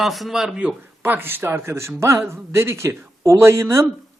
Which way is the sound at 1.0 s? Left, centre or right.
Right.